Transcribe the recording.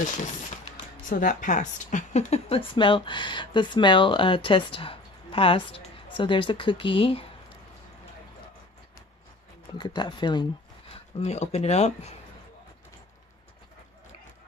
Delicious. So that passed. The smell test passed. So there's a cookie. Look at that filling. Let me open it up.